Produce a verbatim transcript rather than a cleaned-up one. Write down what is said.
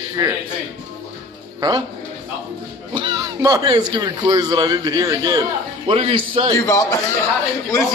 Shit. Huh? Mario's giving clues that I didn't hear again. What did he say? Give up. Listen.